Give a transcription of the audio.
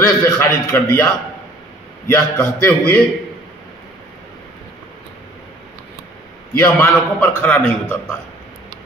से खारिज कर दिया, यह कहते हुए यह मानकों पर खरा नहीं उतरता है।